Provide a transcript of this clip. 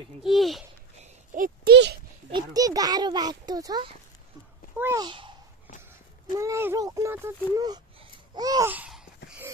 यति यति गाह्रो बाटो छ। ओए, मलाई रोक्न त दिनु। ए।